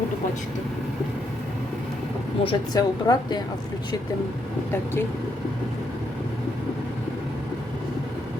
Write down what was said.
Буду бачити. Може, це убрати, а включити такий.